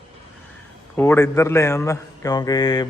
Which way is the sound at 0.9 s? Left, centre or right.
Centre.